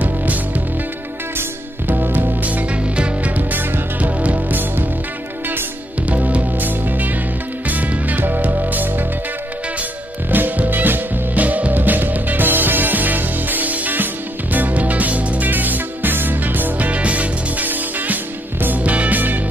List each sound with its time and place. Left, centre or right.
0.0 s music: right
1.9 s music: right
2.4 s music: right
6.0 s music: right
10.3 s music: right